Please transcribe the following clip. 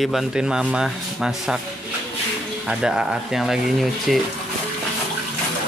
Bantuin mama masak. Ada Aat yang lagi nyuci.